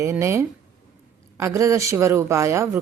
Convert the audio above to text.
అగ్రజ శివరూపాయ.